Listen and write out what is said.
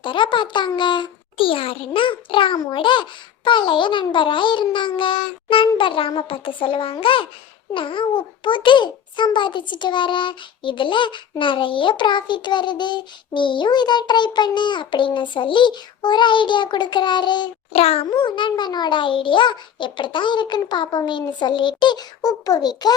பார்த்தாங்க. யாருன்னா ராமோட பழைய நண்பரா இருந்தாங்க. நண்பர் ராம பார்த்து சொல்லுவாங்க, நான் உப்புது சம்பாதிச்சுட்டு வரேன், இதுல நிறைய ப்ராஃபிட் வருது, நீயும் இதை ட்ரை பண்ணு அப்படின்னு சொல்லி ஒரு ஐடியா கொடுக்கறாரு. ராமு நண்பனோட ஐடியா எப்படித்தான் இருக்குன்னு பாப்போமேன்னு சொல்லிட்டு உப்பு விற்க.